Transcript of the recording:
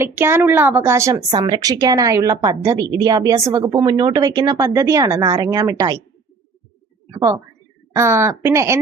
കളിക്കാനുള്ള അവകാശം സംരക്ഷിക്കാനായുള്ള പദ്ധതി വിദ്യാഭ്യാസ വകുപ്പ് മുന്നോട്ട് വയ്ക്കുന്ന പദ്ധതിയാണ് നാരങ്ങാ മിഠായി. അപ്പോൾ പിന്നെ.